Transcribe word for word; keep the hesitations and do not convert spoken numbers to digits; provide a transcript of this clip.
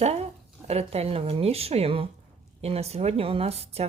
Все ретельно вимішуємо. І на сьогодні у нас ця